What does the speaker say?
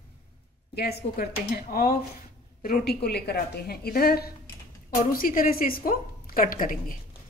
Gas को करते हैं ऑफ, रोटी को लेकर आते हैं इधर और उसी तरह से इसको कट करेंगे।